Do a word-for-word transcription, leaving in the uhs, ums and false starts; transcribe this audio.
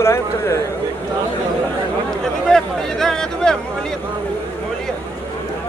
चले जाइएगा।